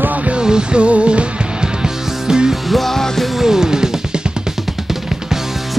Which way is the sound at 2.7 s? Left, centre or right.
Centre.